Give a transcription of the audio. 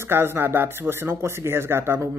Caso na data, se você não conseguir resgatar no